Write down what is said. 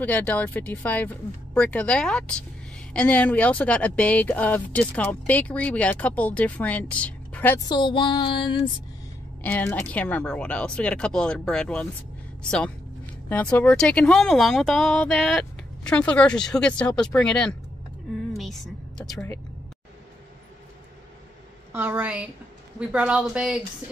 We got $1.55 brick of that. And then we also got a bag of Discount Bakery. We got a couple different pretzel ones. And I can't remember what else. We got a couple other bread ones. So that's what we're taking home along with all that trunkful of groceries. Who gets to help us bring it in? Mason. That's right. All right. We brought all the bags.